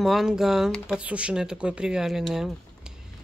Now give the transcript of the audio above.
Манго подсушенное такое, привяленное.